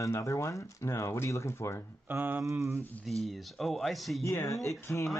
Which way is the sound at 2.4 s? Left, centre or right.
Right.